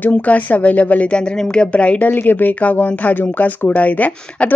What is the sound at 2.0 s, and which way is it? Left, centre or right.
A woman's voice, left.